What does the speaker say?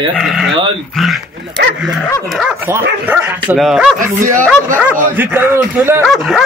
يا صح أحسن. لا. دي الكلام اللي قلت لك.